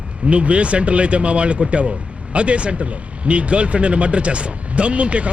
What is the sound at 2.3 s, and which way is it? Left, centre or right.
Vehicle, right.